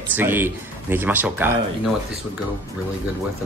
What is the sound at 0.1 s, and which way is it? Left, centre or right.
Speech, centre.